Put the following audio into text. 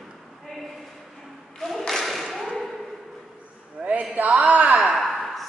Good dog.